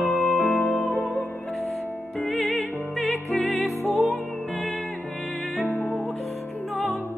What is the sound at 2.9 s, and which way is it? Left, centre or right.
Music, left.